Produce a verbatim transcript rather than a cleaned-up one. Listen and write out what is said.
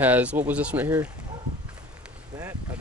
Has, what was this one right here? That.